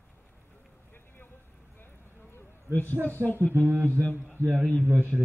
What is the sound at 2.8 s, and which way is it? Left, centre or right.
Speech, right.